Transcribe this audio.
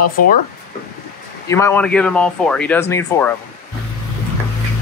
All four? You might want to give him all four. He does need four of them.